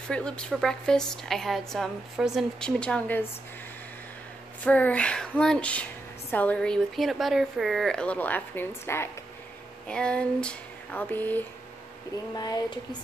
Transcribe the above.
Froot Loops for breakfast. I had some frozen chimichangas for lunch, celery with peanut butter for a little afternoon snack, and I'll be eating my turkey.